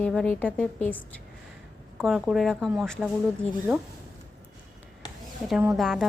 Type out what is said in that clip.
এবার এটাতে পেস্ট করে রাখা মশলাগুলো দিয়ে দিল। এটার মধ্যে আদা।